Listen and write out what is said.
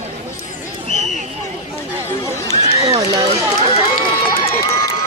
Come on, love.